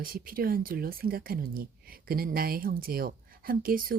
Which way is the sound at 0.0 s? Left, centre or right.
Right.